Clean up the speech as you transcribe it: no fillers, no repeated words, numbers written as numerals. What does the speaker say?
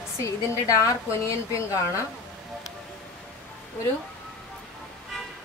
ഇതിന്റെ dark onion pink ആണ്. ഒരു